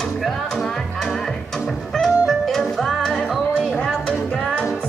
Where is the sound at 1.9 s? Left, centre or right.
Centre.